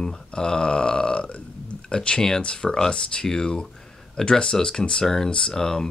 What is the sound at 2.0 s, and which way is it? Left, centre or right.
Speech, left.